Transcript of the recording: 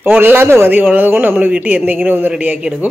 ഉള്ളത് മതി, ഉള്ളത് കൊണ്ട് നമ്മൾ വീട്ടിൽ എന്തെങ്കിലും ഒന്ന് റെഡിയാക്കി എടുക്കും.